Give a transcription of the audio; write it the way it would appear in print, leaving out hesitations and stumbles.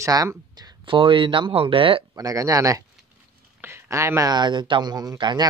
Xám, phôi nấm hoàng đế này cả nhà này. Ai mà trồng cả nhà.